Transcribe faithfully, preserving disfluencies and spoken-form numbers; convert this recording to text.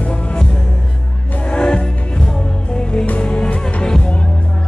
ว่าเธอนั้นคงไม่มีไม่ขอ